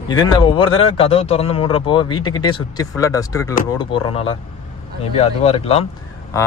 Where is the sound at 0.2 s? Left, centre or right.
Centre.